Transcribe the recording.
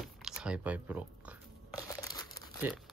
栽培ブロック。で、